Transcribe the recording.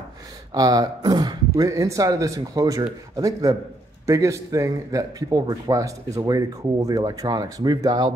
Inside of this enclosure, I think the biggest thing that people request is a way to cool the electronics. And we've dialed